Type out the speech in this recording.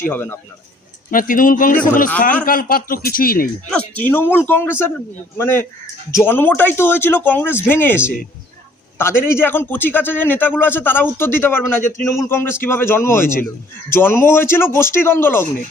হবেন আপনারা। মানে তৃণমূল কংগ্রেসের কোনো স্থান কাল পাত্র কিছুই নেই। না, তৃণমূল কংগ্রেসের মানে জন্মটাই তো হয়েছিল কংগ্রেস ভেঙে এসে। তাদের এই যে এখন কচি কাছে যে নেতাগুলো আছে তারা উত্তর দিতে পারবে না যে তৃণমূল কংগ্রেস কিভাবে জন্ম হয়েছিল। জন্ম হয়েছিল গোষ্ঠীদ্বন্দ্ব লগ্নে।